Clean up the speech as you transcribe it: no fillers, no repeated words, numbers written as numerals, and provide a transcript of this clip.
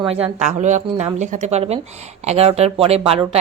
সময় যান তাহলেও আপনি নাম লেখাতে পারবেন। 11টার পরে 12টা।